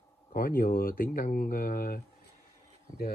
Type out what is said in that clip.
Có nhiều tính năng.